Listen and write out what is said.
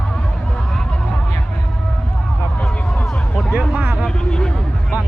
ครับ คนเยอะมากครับ บั้ง